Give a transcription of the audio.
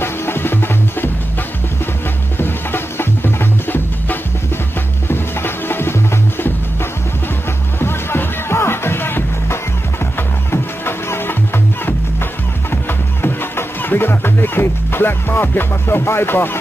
Bigging up the Nicky, Black Market, myself Hyper.